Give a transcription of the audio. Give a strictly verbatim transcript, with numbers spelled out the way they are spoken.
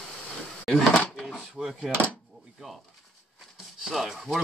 Is work out what we got. So what